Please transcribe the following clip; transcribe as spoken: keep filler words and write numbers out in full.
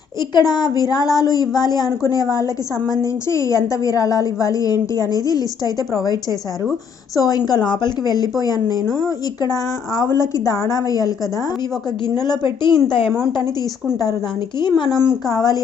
ఇక్కడ విరాళాలు ఇవ్వాలి అనుకునే వాళ్ళకి సంబంధించి ఎంత విరాళాలు ఇవ్వాలి ఏంటి అనేది లిస్ట్ అయితే ప్రొవైడ్ చేశారు. సో ఇంకా లోపలికి వెళ్ళిపోయాను నేను. ఇక్కడ ఆవులకి దాణా వేయాలి కదా, అవి ఒక గిన్నెలో పెట్టి ఇంత అమౌంట్ అని తీసుకుంటారు. దానికి మనం కావాలి.